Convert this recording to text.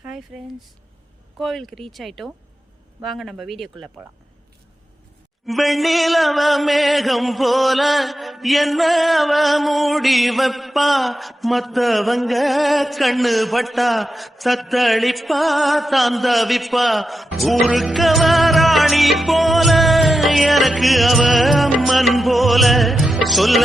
Hi friends, கோவிலுக்கு reach ஆகிட்டோம். வாங்க நம்ம வீடியோக்குள்ளே போகலாம். வெண்ணிலவ மேகம் போல என்ன அவ மூடி வைப்பா, மத்தவங்க கண்ணு பட்டா தத்தளிப்பா தாந்தவிப்பா. ஊருக்கவ ராணி போல எனக்கு அவ அம்மன் போல சொல்ல.